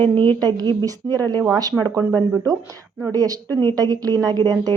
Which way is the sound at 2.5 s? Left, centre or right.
Right.